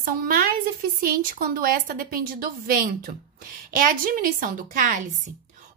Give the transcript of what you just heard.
Mais eficiente quando esta depende do vento? É a diminuição do cálice?